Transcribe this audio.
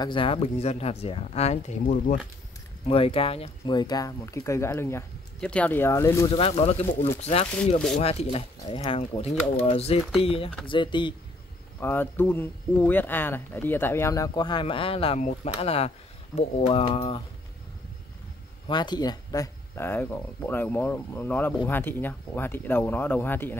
Giá bình dân hạt rẻ, ai cũng thể mua được luôn. 10k nhá, 10k một cái cây gãi lưng nha. Tiếp theo thì lên luôn cho bác đó là cái bộ lục giác cũng như là bộ hoa thị này. Đấy, hàng của thương hiệu GT nhá, GT Tool USA này. Đấy, thì tại em đang có hai mã, là một mã là bộ hoa thị này, đây. Đấy, bộ này nó là bộ hoa thị nhá, bộ hoa thị đầu nó đầu hoa thị này.